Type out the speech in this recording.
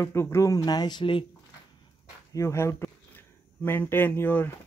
To groom nicely, you have to maintain your.